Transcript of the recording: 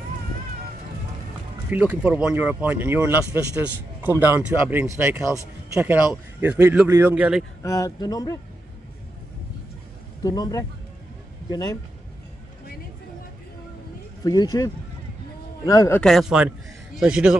If you're looking for a €1 pint and you're in Las Vistas, come down to Aberdeen Steakhouse, check it out. It's a lovely young girlie. Tu nombre? Tu nombre? Your name? My name for what you need? For YouTube? No. No? Okay, that's fine. So she doesn't.